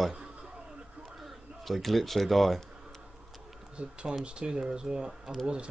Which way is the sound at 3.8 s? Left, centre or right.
Right.